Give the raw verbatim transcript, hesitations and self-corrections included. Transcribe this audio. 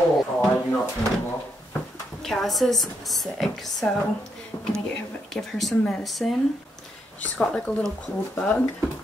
Oh, I do not feel well. Cass is sick, so I'm gonna get her, give her some medicine. She's got like a little cold bug.